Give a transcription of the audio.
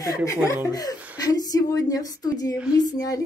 Так я понял. Сегодня в студии мы сняли.